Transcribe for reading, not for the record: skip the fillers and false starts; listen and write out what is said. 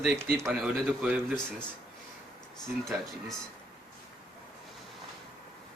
Da ekleyip hani öyle de koyabilirsiniz. Sizin tercihiniz.